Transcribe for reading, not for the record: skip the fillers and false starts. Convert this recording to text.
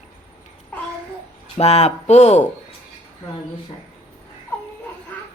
Bapu. Badusha.